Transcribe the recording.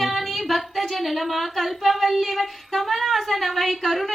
భక్త జనుల మా కల్పవల్లివై కమలాసనవై కరుణ.